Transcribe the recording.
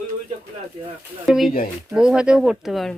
তুমি ডিজাইন। বউ ভাতেও পড়তে পারবে।